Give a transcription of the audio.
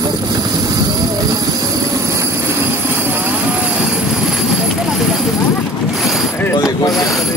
Un po' di.